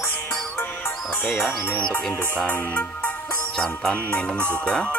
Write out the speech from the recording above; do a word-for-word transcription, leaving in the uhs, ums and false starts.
Oke ya, ini untuk indukan jantan minum juga.